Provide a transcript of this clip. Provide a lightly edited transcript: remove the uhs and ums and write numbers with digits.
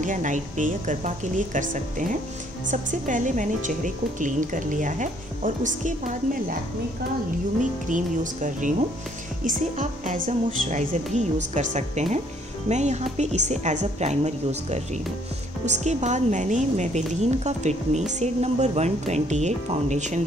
Night पे या गरबा के लिए कर सकते हैं। सबसे पहले मैंने चेहरे को क्लीन कर लिया है और उसके बाद मैं लैक्मे का ल्यूमी क्रीम यूज़ कर रही हूँ। इसे आप as a moisturiser भी यूज़ कर सकते हैं। मैं यहाँ पे इसे as a primer use कर रही हूँ। उसके बाद मैंने मेबेलिन का Fit Me shade number 128 foundation।